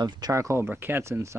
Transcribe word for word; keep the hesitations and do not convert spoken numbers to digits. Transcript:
Charcoal briquettes inside.